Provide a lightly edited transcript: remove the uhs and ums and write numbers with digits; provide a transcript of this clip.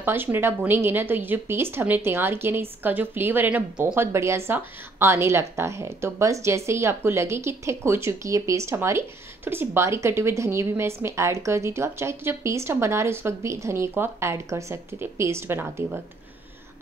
5 minute आप भुनेंगे ना तो ये जो पेस्ट हमने तैयार किया ना, इसका जो फ्लेवर है ना बहुत बढ़िया सा आने लगता है। तो बस जैसे ही आपको लगे कि थिक हो चुकी है पेस्ट हमारी, थोड़ी सी बारीक कटे हुए धनिया भी मैं इसमें ऐड कर देती हूँ। आप चाहे तो जब पेस्ट हम बना रहे हैं उस वक्त भी धनिया को आप ऐड कर सकते थे पेस्ट बनाते वक्त।